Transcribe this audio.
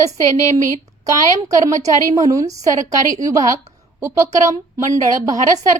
सदस्य नियमित कायम कर्मचारी म्हणून सरकारी विभाग, उपक्रम मंडळ, भारत सरकार.